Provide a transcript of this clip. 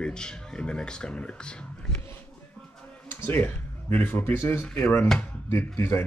Page in the next coming weeks. So yeah, beautiful pieces. Aaron did design.